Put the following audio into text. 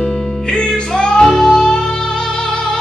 He's